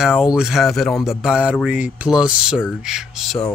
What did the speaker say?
I always have it on the battery plus surge. So.